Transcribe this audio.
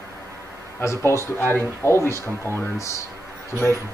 As opposed to adding all these components to make